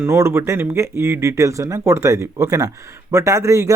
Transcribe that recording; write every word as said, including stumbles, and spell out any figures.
ನೋಡ್ಬಿಟ್ಟೆ ನಿಮಗೆ ಈ ಡೀಟೇಲ್ಸನ್ನು ಕೊಡ್ತಾ ಇದ್ದೀವಿ, ಓಕೆನಾ? ಬಟ್ ಆದರೆ ಈಗ.